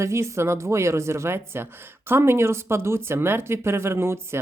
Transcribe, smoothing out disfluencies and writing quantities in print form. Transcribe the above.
Завіса надвоє розірветься, камені розпадуться, мертві перевернуться.